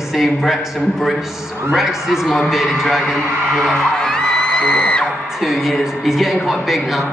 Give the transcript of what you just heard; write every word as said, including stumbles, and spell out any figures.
See Rex and Bruce. Rex is my bearded dragon who I've had for about two years. He's getting quite big now.